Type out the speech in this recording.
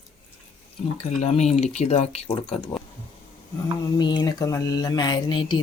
നമുക്കെല്ലാം മീനിലേക്ക് ഇതാക്കി കൊടുക്കാം. അതുപോലെ മീനൊക്കെ നല്ല മാരിനേറ്റ്.